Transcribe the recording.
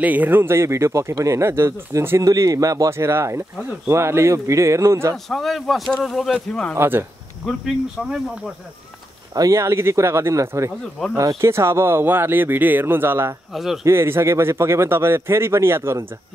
हेर्नुहुन्छ यो भिडियो पक्कै पनि होइन, जुन सिन्धुलीमा बसेर होइन उहाँहरूले यो भिडियो हेर्नुहुन्छ। सँगै बसेर रोपेको थियौँ हामी। हजुर, ग्रुपिङ सँगै म बसेको थिएँ। यहाँ अलिकति कुरा गरिदिउँ न थोरै। के छ अब उहाँहरूले यो भिडियो हेर्नुहुन्छ होला, हजुर, यो हेरिसकेपछि पक्कै पनि तपाईँले फेरि पनि याद गर्नुहुन्छ।